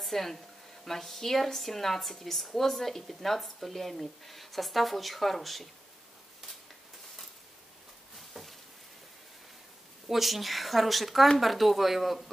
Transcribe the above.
Мохер, 17 вискоза и 15 полиамид. Состав очень хороший. Очень хорошая ткань, бордовая.